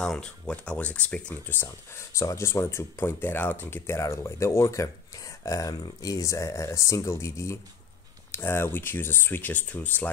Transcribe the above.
What I was expecting it to sound. So I just wanted to point that out and get that out of the way. The Orca is a single DD, which uses switches to